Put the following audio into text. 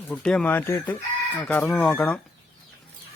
കുട്ടിയെ മാറ്റിയിട്ട് കറന്ന് നോക്കണം.